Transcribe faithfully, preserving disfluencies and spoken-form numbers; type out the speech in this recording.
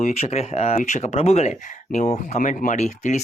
ವೀಕ್ಷಕರೇ, ಆ, ವೀಕ್ಷಕ ಪ್ರಭುಗಳೇ, ನೀವು ಕಮೆಂಟ್ ಮಾಡಿ ತಿಳಿಸಿ.